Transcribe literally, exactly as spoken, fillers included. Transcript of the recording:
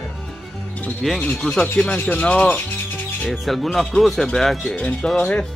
Muy bien, incluso aquí mencionó este, algunos cruces, ¿verdad? Que en todos estos.